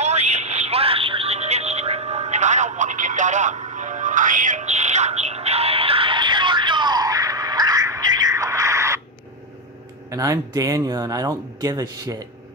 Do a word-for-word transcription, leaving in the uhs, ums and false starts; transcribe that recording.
Slashers in history, and I don't want to give that up. I am Chucky, the Killer Doll, and I dig it. And I'm Daniel, and I don't give a shit.